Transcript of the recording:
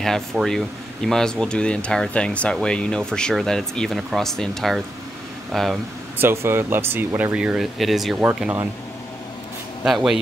Have for you, you might as well do the entire thing, so that way you know for sure that it's even across the entire sofa, Loveseat, whatever it is you're working on. That way